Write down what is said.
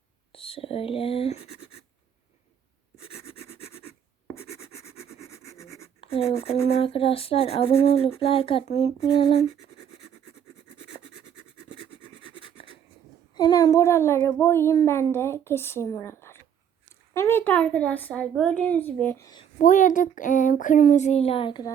Şöyle. Hadi bakalım arkadaşlar, abone olup like atmayı unutmayalım. Hemen buraları boyayayım, ben de keseyim buraları. Evet arkadaşlar, gördüğünüz gibi boyadık kırmızıyla arkadaşlar.